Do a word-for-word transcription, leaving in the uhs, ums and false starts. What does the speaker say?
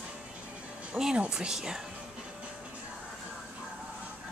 Get over here.